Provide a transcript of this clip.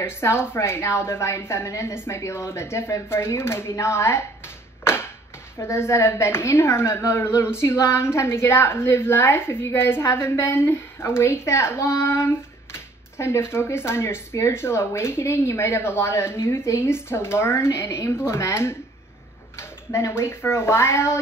Yourself right now, Divine Feminine. This might be a little bit different for you, maybe not. For those that have been in hermit mode a little too long, time to get out and live life. If you guys haven't been awake that long, time to focus on your spiritual awakening. You might have a lot of new things to learn and implement. Been awake for a while.